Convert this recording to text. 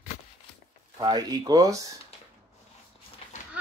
Pi equals?